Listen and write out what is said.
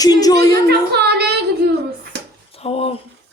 Üçüncü oyun mu? Yatakhaneye gidiyoruz. Tamam.